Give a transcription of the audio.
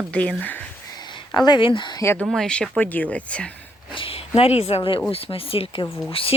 Один. Але він, я думаю, ще поділиться. Нарізали ось ми стільки вусів.